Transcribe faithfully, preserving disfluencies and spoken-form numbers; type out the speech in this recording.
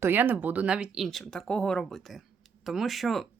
То я не буду навіть іншим такого робити. Тому що.